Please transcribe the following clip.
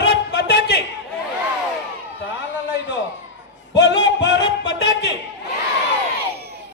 ಭಾರತ್ ಮಾತಾ ಕಿ. ಸಾಲಲ್ಲ ಇದು. ಬೋಲೋ ಭಾರತ್ ಮಾತಾ ಕಿ.